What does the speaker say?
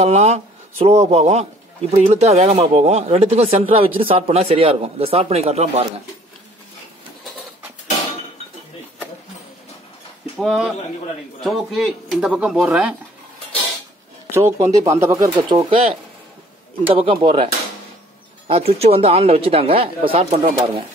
ஸ்லோவாக போகும், இப்படி இழுத்தா வேகமாக போகும். ரெண்டுத்துக்கும் சென்டராக வச்சுட்டு ஸ்டார்ட் பண்ணால் சரியாக இருக்கும். இதை ஸ்டார்ட் பண்ணி காட்டுறோம் பாருங்க. இப்போ சோக்கு இந்த பக்கம் போடுறேன். சோக்கு வந்து இப்போ அந்த பக்கம் இருக்க சோக்கை இந்த பக்கம் போடுறேன். சுவிட்சு வந்து ஆனில் வச்சுட்டாங்க. இப்போ ஸ்டார்ட் பண்ணுறோம் பாருங்க.